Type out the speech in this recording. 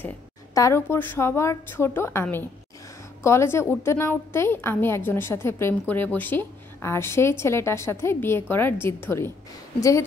তার উপর সবার ছোট আমি। কলেজে উঠতে না উঠতেই আমি একজনের সাথে প্রেম করে বসি আর সেই ছেলেটার সাথে বিয়ে করার জিদ ধরি। যেহেতু।